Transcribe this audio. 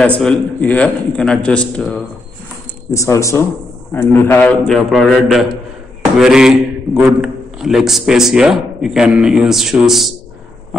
As well here you can adjust this also, and they have provided very good leg space here. You can use shoes.